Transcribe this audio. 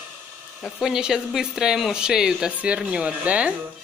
Афоня сейчас быстро ему шею-то свернет, да?